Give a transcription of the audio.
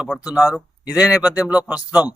పడుతున్నారు. ఇదే నేపథ్యంలో ప్రస్తుతం